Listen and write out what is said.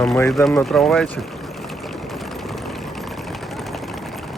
Ми йдемо на трамвайчик.